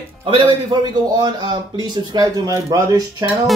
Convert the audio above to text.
Oh, by the way, before we go on, please subscribe to my brother's channel.